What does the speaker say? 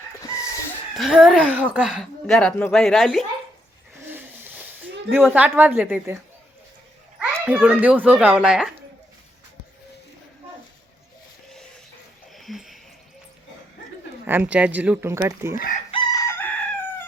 तर हो का, घरातनं बाहेर आली. दिवस 8 वाजले ते. इकडून दिवस उगावला या. आमची आजी लुटून काढते.